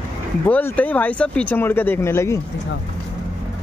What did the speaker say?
बोलते ही भाई साहब पीछे मुड़ के देखने लगी।